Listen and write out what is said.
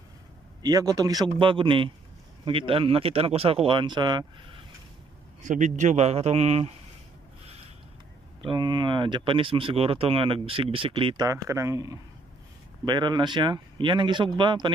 Iya ko tong gisugba gud ni. Nakita na ko sa kuan sa video ba katong Japanese mo siguro to nga nagsig bisikleta kanang viral na siya. Yan ang gisugba.